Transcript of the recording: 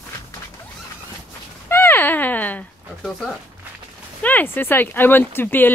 Ah. How cool is that? Nice. It's like, I want to be a